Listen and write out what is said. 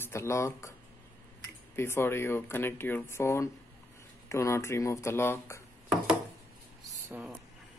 The lock before you connect your phone, do not remove the lock. So.